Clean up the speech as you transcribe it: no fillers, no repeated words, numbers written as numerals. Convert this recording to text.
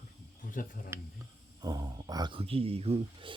부사타라는데. 아, 그게, 그,